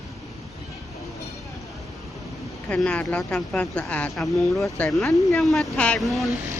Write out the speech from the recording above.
ขนาดเราทำความสะอาดเอามุงลวดใส่มันยังมาถ่ายมูล